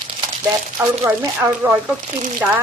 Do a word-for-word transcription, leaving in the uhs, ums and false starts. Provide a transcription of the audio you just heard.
แบบอร่อยไม่อร่อยก็กินได้